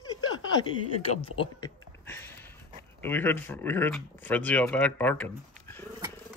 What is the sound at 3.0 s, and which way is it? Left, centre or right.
Speech, centre.